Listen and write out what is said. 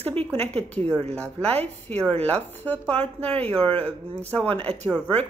Can be connected to your love life, your love partner, your someone at your work.